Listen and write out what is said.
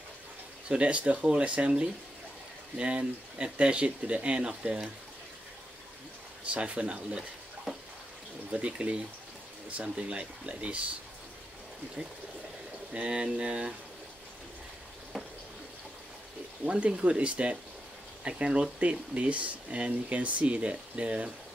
So that's the whole assembly. Then attach it to the end of the siphon outlet vertically, something like this. Okay, and one thing good is that I can rotate this, and you can see that the